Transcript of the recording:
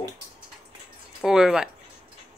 For what?